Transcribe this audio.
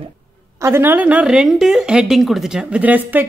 அதனால நான் ரெண்டு ஹெட்டிங் கொடுத்துட்டேன், வித் ரெஸ்பெக்ட்.